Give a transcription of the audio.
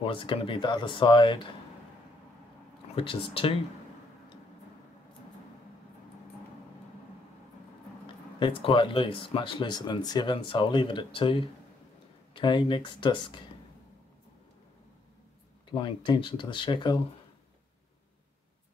Or is it going to be the other side, which is 2? That's quite loose, much looser than 7, so I'll leave it at 2. Okay, next disc. Applying tension to the shackle.